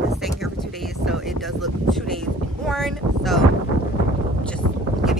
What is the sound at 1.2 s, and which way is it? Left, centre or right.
Boat, centre.